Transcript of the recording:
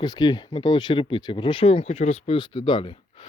Металочерепиці. Про що я вам хочу розповісти далі?